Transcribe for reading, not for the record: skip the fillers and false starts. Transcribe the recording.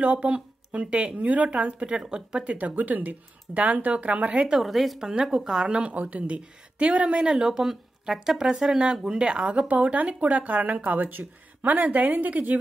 లోపం ఉంటే న్యూరోట్రాన్స్మిటర్ ఉత్పత్తి తగ్గుతుంది. దాంతో క్రమరహిత హృదయ స్పందనకు కారణం అవుతుంది. తీవ్రమైన లోపం రక్త ప్రసరణ, గుండె ఆగపోవటానికి కూడా కారణం కావచ్చు. మన దైనందిక జీవితం.